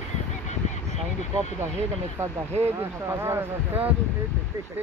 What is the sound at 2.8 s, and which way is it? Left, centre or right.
Speech, right.